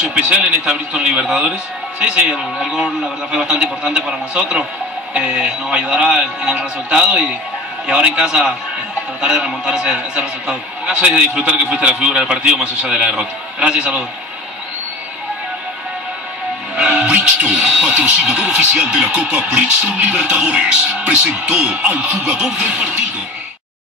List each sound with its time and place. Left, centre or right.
0.0 s speech: right
9.4 s speech: centre
16.7 s speech: right